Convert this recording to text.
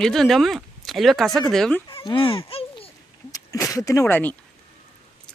இது வந்து இதுவே கசக்குது. தின்னக்கூடாது நீ.